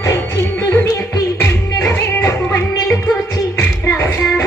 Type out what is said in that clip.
చిందులు నేర్పి వెన్నెల వేళకు వన్నెలు కూర్చి రాశావు.